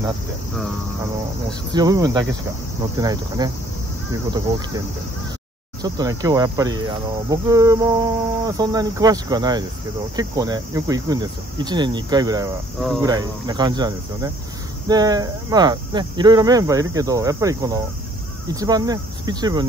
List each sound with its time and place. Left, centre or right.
1.7 s speech: centre